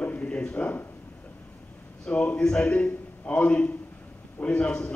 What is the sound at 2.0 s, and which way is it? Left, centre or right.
A man's voice, centre.